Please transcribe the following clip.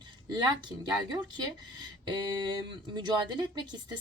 Lakin gel gör ki mücadele etmek istesen